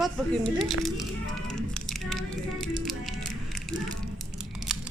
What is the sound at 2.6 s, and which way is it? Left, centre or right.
Music, centre.